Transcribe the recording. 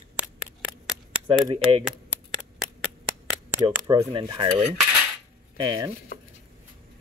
So that is the egg yolk frozen entirely. And